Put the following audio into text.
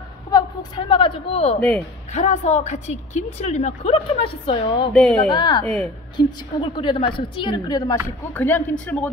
호박 푹 삶아가지고 네. 갈아서 같이 김치를 넣으면 그렇게 맛있어요. 네. 거기다가 네. 김치국을 끓여도 맛있고 찌개를 끓여도 맛있고 그냥 김치를 먹어도.